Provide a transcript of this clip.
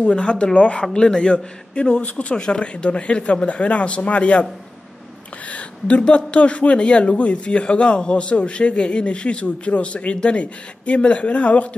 Weyn hadda loo xaqlinayo inuu isku soo sharaxi doono xilka madaxweynaha Soomaaliya. Durba toosh weyn ayaa lagu ifiyey xogaha hoose oo sheegaya in heshiis uu jiro Saciid Deni iyo madaxweynaha waqti.